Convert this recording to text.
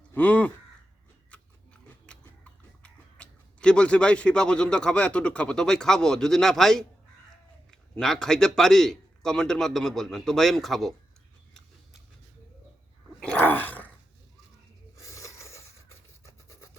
কি বলছি ভাই, শিপা পর্যন্ত খাবো, এতটুকু খাবো তো ভাই খাবো, যদি না ভাই না খাইতে পারি কমেন্টের মাধ্যমে বলবেন। তো ভাই আমি খাবো।